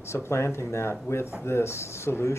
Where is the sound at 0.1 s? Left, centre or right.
Left.